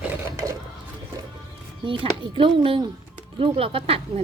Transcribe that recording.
นี่ค่ะ อีกลูกหนึ่งลูกเราก็ตัดเหมือน